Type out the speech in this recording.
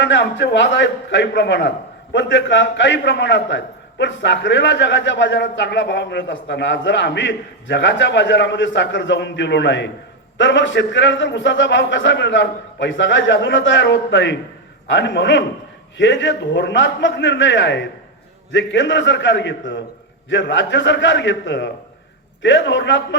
आणि आमचे वाद आहेत काही प्रमाणात, पण ते काही प्रमाणात आहेत. पण साखरेला जगाच्या बाजारात चांगला भाव मिळत असताना जर आम्ही जगाच्या बाजारामध्ये साखर जाऊन दिलो नाही, तर मग शेतकऱ्याला तर ऊसाचा भाव कसा मिळणार? पैसा काय जादून तयार होत नाही. आणि म्हणून हे जे धोरणात्मक निर्णय आहेत, जे केंद्र सरकार घेतं, जे राज्य सरकार घेतं, ते धोरणात्मक.